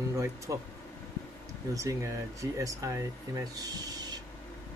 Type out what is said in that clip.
Android 12 using a GSI image.